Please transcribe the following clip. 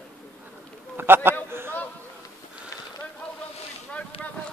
Don't hold on to his rope, grab hold.